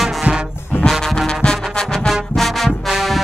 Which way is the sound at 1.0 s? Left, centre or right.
Centre.